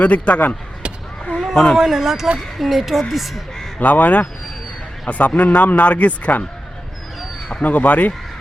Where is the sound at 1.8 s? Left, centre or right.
Centre.